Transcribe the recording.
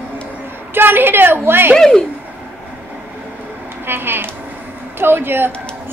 Trying to hit it away. Yay! Haha. Told you.